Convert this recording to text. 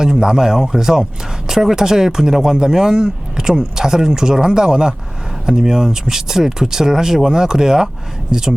좀 남아요. 그래서 트럭을 타실 분이라고 한다면 좀 자세를 좀 조절을 한다거나 아니면 좀 시트를 교체를 하시거나 그래야 이제 좀.